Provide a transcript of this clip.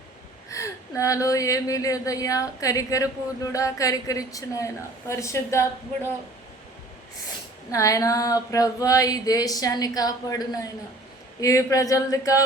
నాలో ఏమీ లేదయ్యా. కనికర పూర్ణుడా, కనికరించు నాయన. పరిశుద్ధాత్ముడా నాయన, ప్రభా, ఈ దేశాన్ని కాపాడు నాయన, ఈ ప్రజల్ని.